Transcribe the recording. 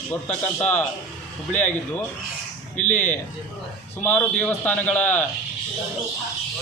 ಬರ್ತಕ್ಕಂಥ ಹುಬ್ಬಳ್ಳಿಯಾಗಿದ್ದು, ಇಲ್ಲಿ ಸುಮಾರು ದೇವಸ್ಥಾನಗಳ.